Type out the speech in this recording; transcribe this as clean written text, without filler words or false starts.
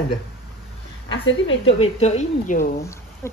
Asline wedok-wedok iyo.